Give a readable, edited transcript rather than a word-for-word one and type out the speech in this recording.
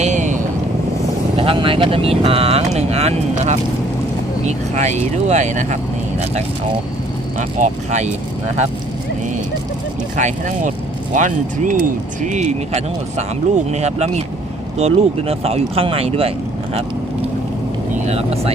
และข้างในก็จะมีหางหนึ่งอันนะครับ มีไข่ด้วยนะครับ นี่เราจะเอา มาปอกไข่นะครับ นี่มีไข่ให้ทั้งหมด one two three มีไข่ทั้งหมด 3 ลูกนะครับ แล้วมีตัวลูกไดโนเสาร์อยู่ข้างในด้วยนะครับ นี่แล้วเราก็ใส่